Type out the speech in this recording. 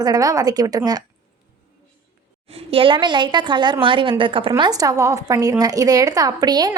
தடவை வதக்கி விட்டுருங்க. எல்லாமே லைட்டாக கலர் மாறி வந்ததுக்கப்புறமா ஸ்டவ் ஆஃப் பண்ணிடுங்க. இதை எடுத்து அப்படியே